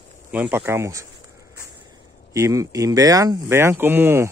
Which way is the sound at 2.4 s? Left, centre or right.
Centre.